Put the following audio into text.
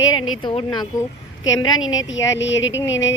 లేరండి తోడు నాకు. కెమెరా నేనే తీయాలి, ఎడిటింగ్ నేనే.